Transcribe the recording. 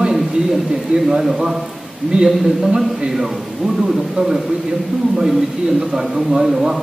Thi an tehtir ngai lo va, mi an melh na ngawt thei lo. Voodoo doctor leh puithiam tumahin mithi an la kai tho ngai lo a.